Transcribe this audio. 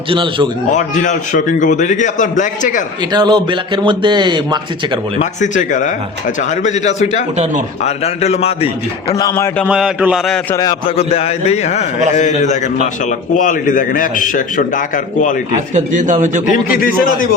Original শৌখিন। Original শৌখিন কবুতর। এটা কি আপনার ব্ল্যাক চেকার? এটা হলো ব্ল্যাকের মধ্যে মাক্সি চেকার বলে। মাক্সি চেকার, হ্যাঁ। আচ্ছা, হারবে যেটা আছে ওইটা? ওটা নর। আর ডানেটা হলো মাদি। একটু নামায় টামায় একটু লড়ায় চাড়ায় আপনাকে দেখাই দিই। হ্যাঁ, এই যে দেখেন মাশাআল্লাহ কোয়ালিটি দেখেন, 100 100 টাকার কোয়ালিটি। আজকে যে দামে যে ডিম কি দিছে না দিব?